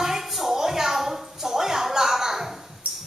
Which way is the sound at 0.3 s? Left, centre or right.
Centre.